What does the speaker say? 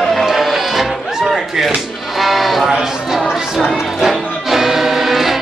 Sorry, kids.